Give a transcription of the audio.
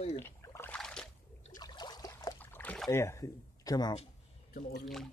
Yeah, come out. Come on, what's we gonna